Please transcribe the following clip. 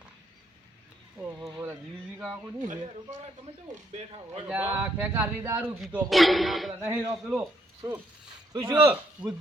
ઓહો, ઓલા જીવી કાકો નહીં છે. અલ્યા, ખેગારી દારૂ પીતો પેલા નહીં રો પેલો. શું? શું શું?